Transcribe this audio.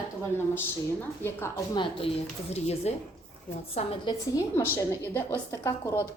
Обметувальна машина, яка обметує зрізи. От, саме для цієї машини йде ось така коротка.